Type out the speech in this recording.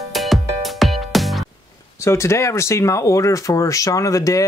So today I received my order for Shaun of the Dead.